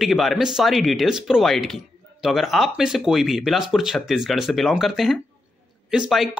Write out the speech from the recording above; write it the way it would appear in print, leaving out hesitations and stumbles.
के बारे में सारी डिटेल्स प्रोवाइड की। तो अगर आप में से कोई भी बिलासपुर छत्तीसगढ़ से बिलोंग करते हैं, इस बाइक।